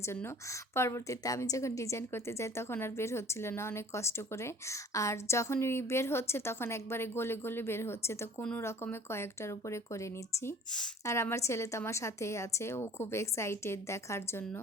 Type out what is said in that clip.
জন্য। পরবর্তীতে আমি যখন ডিজাইন করতে যাই তখন আর বের হচ্ছিল না, অনেক কষ্ট করে। আর যখনই বের হচ্ছে তখন একবারে গলে গলে বের হচ্ছে, তো কোনো রকমে কয়েকটার উপরে করে নিচ্ছি। আর আমার ছেলে তো আমার সাথেই আছে, ও খুব এক্সাইটেড দেখার জন্য।